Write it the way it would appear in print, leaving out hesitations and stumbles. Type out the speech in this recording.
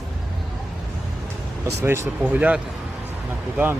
Ось вийшли погуляти на куди.